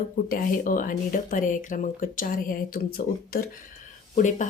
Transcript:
कुठे आहे? अ आणि ड. पर्याय क्रमांक 4 हे आहे तुमचं उत्तर. पुढे पहा.